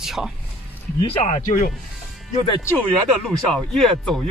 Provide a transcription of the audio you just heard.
一下就又在救援的路上越走越。